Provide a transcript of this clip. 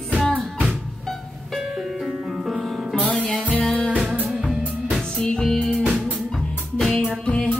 있어. 뭐냐면 지금 내 옆에.